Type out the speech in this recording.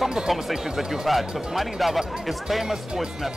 Some of the conversations that you've had, because Mining Indaba is famous for its